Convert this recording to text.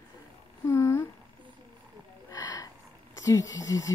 Hmm?